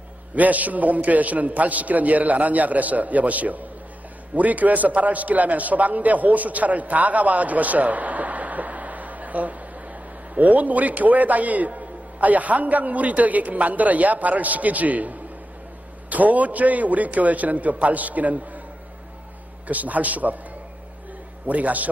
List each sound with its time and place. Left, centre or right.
0.4 s a man's voice: right
19.7 s a man's voice: right
21.5 s a man's voice: right